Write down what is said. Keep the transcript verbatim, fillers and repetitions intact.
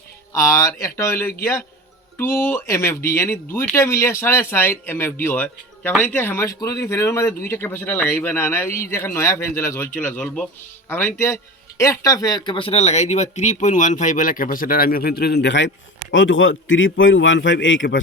আর একটা হইল গিয়া টু এমএফডি, yani দুইটা মিলিয়ে সাড়ে চার এমএফডি হয়। আপনার হামাস কোনোদিন ফ্যানের মাঝে দুইটা ক্যাপাসিটার লাগাইবা না, না এই যেখানে নয়া ফ্যান জ্বলা জ্বল চলা জ্বলবো। আপনার একটা ক্যাপাসিটার লাগাই দিবা, three point one five ওয়ালা ক্যাপাসিটার। আমি আপনার দেখাই, ও দেখো, three point one five এই ক্যাপাসিটার।